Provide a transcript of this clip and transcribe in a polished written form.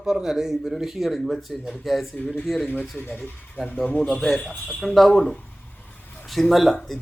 പറഞ്ഞാൽ ഇവരൊരു ഹിയറിംഗ് വെച്ച് കഴിഞ്ഞാൽ, KSEB ഒരു ഹിയറിംഗ് വെച്ച് കഴിഞ്ഞാൽ രണ്ടോ മൂന്നോ പേര് ഒക്കെ ഉണ്ടാവുള്ളൂ. പക്ഷെ ഇന്നല്ല.